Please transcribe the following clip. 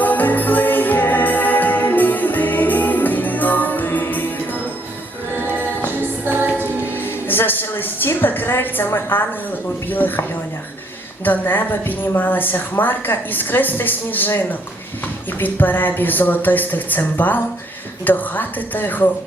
Вифлеємі нині новина, пречиста. Зашелестіли крильцями ангели у білих льолях. До неба піднімалася хмарка іскристих сніжинок, і під перебіг золотистих цимбал до хати тихо.